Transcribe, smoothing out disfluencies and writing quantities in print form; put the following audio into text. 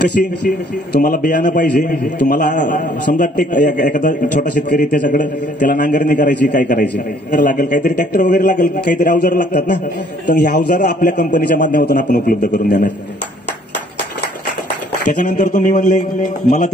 कशी? तुम्हाला बियाणं पाहिजे, तुम्हाला समजा एखादा छोटा शेतकरी त्याच्याकडे त्याला नांगरणी करायची, काय करायची तर लागेल काहीतरी ट्रॅक्टर वगैरे लागेल, काहीतरी अवजार लागतात ना, तर हे अवजार आपल्या कंपनीच्या माध्यमातून आपण उपलब्ध करून देणार. त्याच्यानंतर तुम्ही म्हणले मला.